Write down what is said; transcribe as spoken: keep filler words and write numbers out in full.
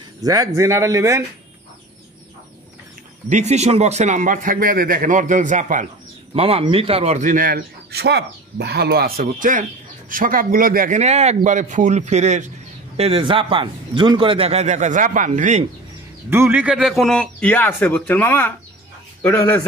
যাক, যেনারা নেবেন ডিসক্রিপশন বক্সে নাম্বার থাকবে। দেখেন অরিজিনাল জাপান মামা, মিটার অরিজিনাল, সব ভালো আছে, বুঝছেন? সকাপগুলো দেখেন একবারে ফুল ফ্রেশ। এই যে জাপান, জুন করে দেখায়, দেখা জাপান রিং, ডুপ্লিকেটের কোনো ইয়া আছে, বুঝছেন মামা? ওটা হলো।